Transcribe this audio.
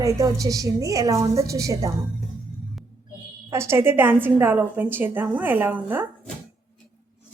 అయితే వచ్చేసింది. ఎలా ఉందో చూసేద్దాము. ఫస్ట్ అయితే dancing doll open చేద్దాము, ఎలా ఉందో.